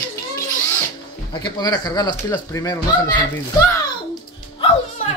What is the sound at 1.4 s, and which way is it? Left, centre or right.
Speech, centre.